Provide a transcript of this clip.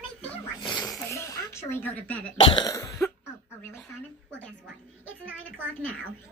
They feel like it. They actually go to bed at 9. Oh, really, Simon? Well, guess what? It's 9 o'clock now.